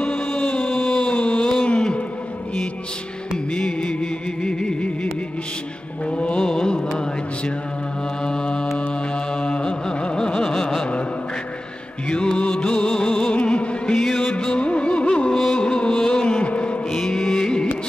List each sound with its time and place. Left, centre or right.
0.0 s music: left
1.4 s a sound: centre
3.5 s music: left
6.0 s mantra: left
6.4 s music: centre
8.3 s mantra: centre
9.4 s carnatic music: left
10.4 s carnatic music: centre
12.1 s music: left
13.9 s music: centre
14.4 s music: left
15.5 s a sound: left
16.9 s music: centre